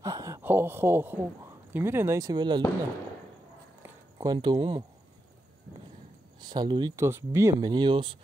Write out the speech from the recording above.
Jo, jo, jo. Y miren, ahí se ve la luna. Cuánto humo. Saluditos, bienvenidos.